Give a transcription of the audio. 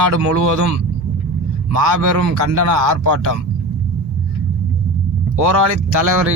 முழுவதும் மாபெரும் கண்டன ஆர்ப்பாட்டம். போராளி தலைவர்.